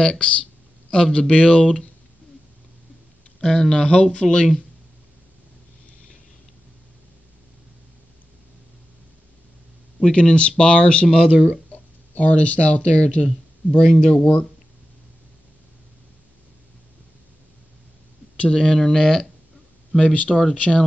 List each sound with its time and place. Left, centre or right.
0.0 s speech: left
3.3 s speech: centre
9.9 s speech: left
11.7 s speech: left
18.5 s speech: left
20.0 s speech: left